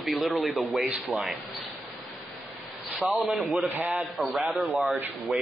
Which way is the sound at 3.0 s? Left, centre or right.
Centre.